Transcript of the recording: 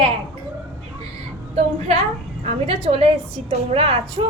তোমরা, আমি তো চলে এসেছি, তোমরা আছো?